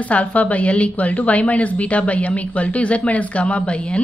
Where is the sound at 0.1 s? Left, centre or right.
Left.